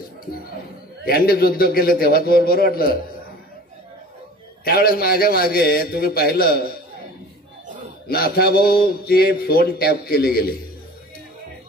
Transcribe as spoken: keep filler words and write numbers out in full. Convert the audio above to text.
यांनीच उद्योग केले तेव्हा तुम्हाला बरं वाटलं. त्यावेळेस माझ्या मागे तुम्ही पाहिलं, नाथाभाऊचे फोन टॅप केले गेले.